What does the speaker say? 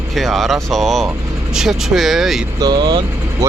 걔 알아서 최초에 있던.